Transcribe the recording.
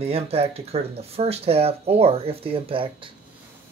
The impact occurred in the first half, or if the impact